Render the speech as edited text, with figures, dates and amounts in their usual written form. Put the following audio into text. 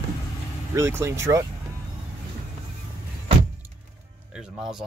Really clean truck. There's the miles on.